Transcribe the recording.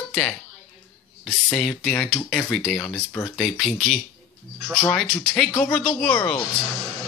Day? The same thing I do every day on his birthday, Pinky. Try to take over the world.